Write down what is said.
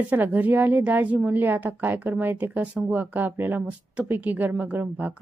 चला घरी आले, दाजी म्हणले आता काय कर माहिती का संगू अक्का, आपल्याला मस्तपैकी गरमागरम भाकर.